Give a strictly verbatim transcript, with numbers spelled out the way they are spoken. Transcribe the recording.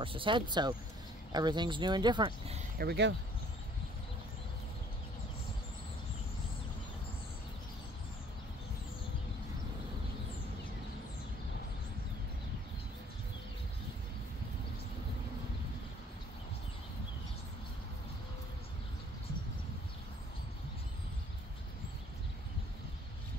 Horse's head, so everything's new and different. Here we go.